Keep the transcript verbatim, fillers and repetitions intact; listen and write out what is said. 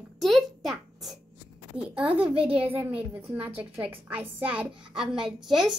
Did that. The other videos I made with magic tricks, I said a magician.